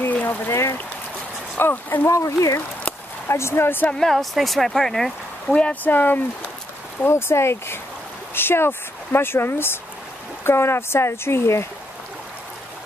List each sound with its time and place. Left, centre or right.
0.1 s a sound: left
0.5 s speech: left
1.6 s speech: left
2.0 s speech: left
3.3 s speech: left
3.9 s speech: centre
5.5 s speech: centre
5.9 s speech: left
7.1 s speech: left